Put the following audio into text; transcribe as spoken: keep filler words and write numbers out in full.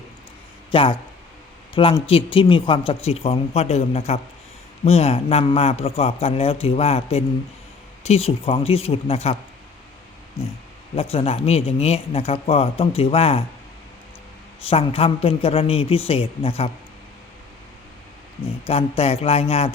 จาก พลังจิตที่มีความศักดิ์สิทธิ์ของหลวงพ่อเดิมนะครับ เมื่อนำมาประกอบกันแล้วถือว่าเป็น ที่สุดของที่สุดนะครับ ลักษณะมีดอย่างนี้นะครับ ก็ต้องถือว่า สั่งทำเป็นกรณีพิเศษนะครับ การแตกลายงา